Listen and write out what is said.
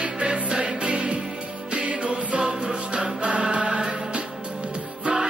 Pensa em mim e nos outros também.